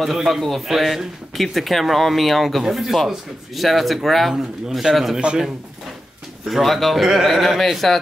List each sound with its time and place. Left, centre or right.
0.0 s a man's voice: centre
5.2 s a man's voice: centre
6.4 s speech: centre